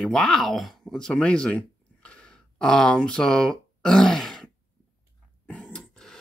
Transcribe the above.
Wow, that's amazing. So.